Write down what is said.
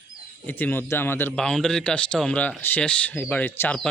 ইতিমধ্যে আমাদের বাউন্ডারির কাজটাও আমরা শেষ। এই বাড়ির চারপাশ।